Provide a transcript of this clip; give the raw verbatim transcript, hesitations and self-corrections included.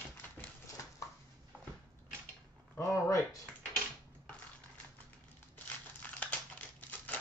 All right.